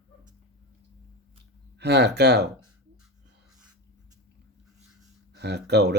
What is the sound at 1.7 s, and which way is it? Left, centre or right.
Speech, right.